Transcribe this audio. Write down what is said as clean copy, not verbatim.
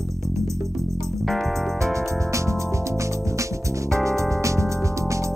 (no speech)